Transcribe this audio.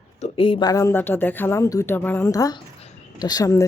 তো এই বারান্দাটা দেখালাম, দুইটা বারান্দা, এটার সামনে।